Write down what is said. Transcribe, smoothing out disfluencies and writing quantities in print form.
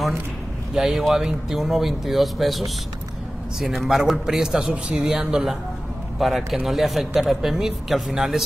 Ya llegó a 21 o 22 pesos. Sin embargo, el PRI está subsidiándola para que no le afecte a Pepe Meade, que al final es